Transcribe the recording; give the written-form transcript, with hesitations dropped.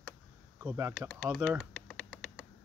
Go back to other.